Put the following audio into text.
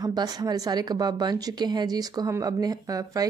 हम बस हमारे सारे कबाब बन चुके हैं जी। इसको हम अपने फ्राई।